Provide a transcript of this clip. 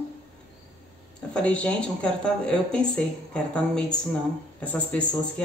Eu falei, gente, não quero estar. Eu pensei, quero estar no meio disso não. Essas pessoas que